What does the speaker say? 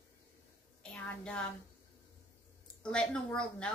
And letting the world know.